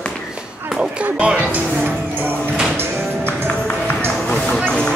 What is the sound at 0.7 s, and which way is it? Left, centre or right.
Speech, centre.